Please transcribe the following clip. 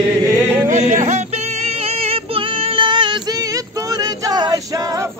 الحبيب الذي ترجى.